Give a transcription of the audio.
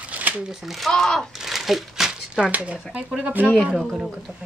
これですね。はい、ちょっと待ってください。はい、これがプラカード。 DF66 とか。